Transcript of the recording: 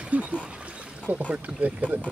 उठ देख।